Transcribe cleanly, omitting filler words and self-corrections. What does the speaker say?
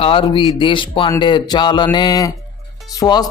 RV Deshpande ಚಾಲನೆ.